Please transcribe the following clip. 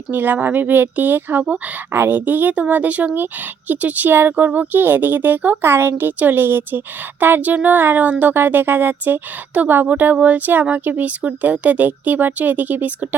নিলাম, আমি ব্রেড দিয়ে খাবো। আর এদিকে তোমাদের সঙ্গে কিছু শেয়ার করব কি, এদিকে দেখো কারেন্টই চলে গেছে, তার জন্য আর অন্ধকার দেখা যাচ্ছে। তো বাবুটা বলছে আমাকে বিস্কুট দেও, তো দেখতেই পাচ্ছ এদিকে বিস্কুটটা।